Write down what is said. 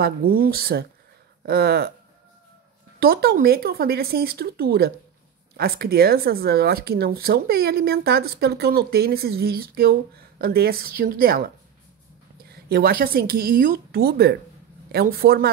Bagunça, totalmente uma família sem estrutura. As crianças, eu acho que não são bem alimentadas, pelo que eu notei nesses vídeos que eu andei assistindo dela. Eu acho assim que youtuber é um formador.